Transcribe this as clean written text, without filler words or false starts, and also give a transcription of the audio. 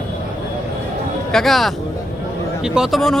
কাকা কি কত মন?